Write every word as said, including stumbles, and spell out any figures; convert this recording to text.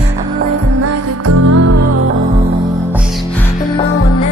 I'm living like a ghost, but no one.